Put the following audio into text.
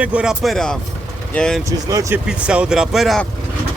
Rapera. Nie wiem, czy znacie pizza od rapera.